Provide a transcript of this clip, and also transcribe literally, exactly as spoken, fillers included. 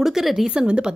கொடுக்குற ரீசன் வந்து.